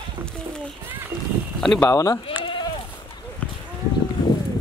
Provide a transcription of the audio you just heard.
अनि भावना?